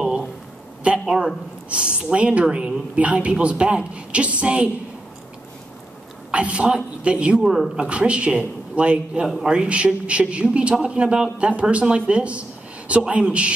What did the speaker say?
That are slandering behind people's back, just say, I thought that you were a Christian. Like, should you be talking about that person like this? So I am.